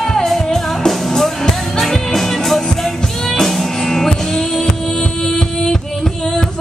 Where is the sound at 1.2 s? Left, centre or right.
Centre.